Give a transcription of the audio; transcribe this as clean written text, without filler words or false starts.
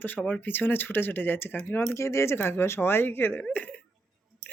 তো সবার পিছনে ছুটে ছুটে যাচ্ছে, কাকিমা কে দিয়েছে, কাকিমা সবাইকে দেবে।